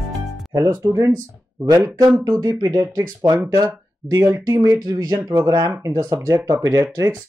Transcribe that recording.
Hello students, welcome to the Pediatrics Pointer, the ultimate revision program in the subject of pediatrics.